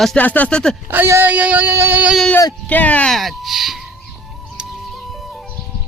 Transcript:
আস্তে আস্তে আস্তে আস্তে, ক্যাচ।